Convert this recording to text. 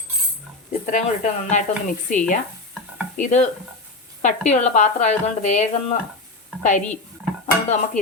ഇത്രയും കൂടി ഇട്ട് നന്നായിട്ടൊന്ന് മിക്സ് ചെയ്യുക. ഇത് കട്ടിയുള്ള പാത്രം ആയതുകൊണ്ട് വേഗം കരി, അതുകൊണ്ട് നമുക്ക്.